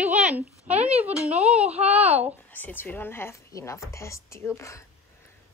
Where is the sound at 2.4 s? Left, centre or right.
Centre.